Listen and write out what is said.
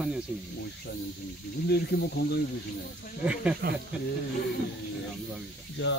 54년생입니다. 54년생이시. 근데 이렇게 뭐 건강해 보이시네요. 예. 감사합니다. 자.